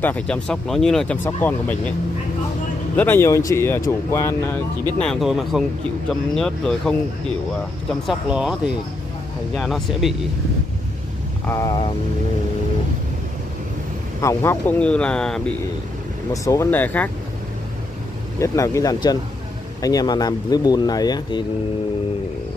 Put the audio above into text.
Ta phải chăm sóc nó như là chăm sóc con của mình ấy. Rất là nhiều anh chị chủ quan chỉ biết làm thôi mà không chịu châm nhớt rồi không chịu chăm sóc nó thì thành ra nó sẽ bị hỏng hóc cũng như là bị một số vấn đề khác. Nhất là cái dàn chân. Anh em mà làm dưới bùn này á, thì